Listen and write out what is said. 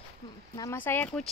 Nama saya Kucing.